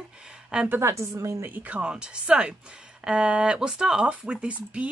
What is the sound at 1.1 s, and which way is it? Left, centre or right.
Speech, right.